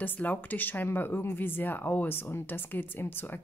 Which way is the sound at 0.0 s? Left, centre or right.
Left.